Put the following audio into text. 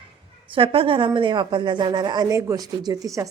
स्वयंपाकघरामध्ये वापरल्या जाणाऱ्या अनेक गोष्टी ज्योतिषशास्त्र.